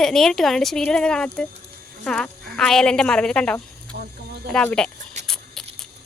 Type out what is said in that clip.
നേരിട്ട് കാണുന്നുണ്ട്, പക്ഷെ വീഡിയോയിൽ എന്താ കാണാത്തത്? ആ അയലന്റെ മറവിൽ കണ്ടോ, അതവിടെ.